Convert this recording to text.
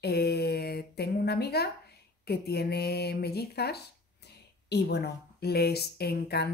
Tengo una amiga que tiene mellizas y bueno, les encanta.